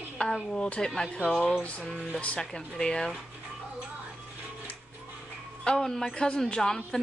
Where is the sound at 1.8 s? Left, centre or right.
Centre.